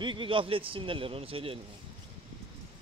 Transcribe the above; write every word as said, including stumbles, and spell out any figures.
Büyük bir gaflet içindeler, onu söyleyelim. Yani.